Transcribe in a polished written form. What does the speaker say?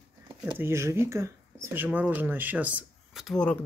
Это ежевика свежемороженая. Сейчас в творог.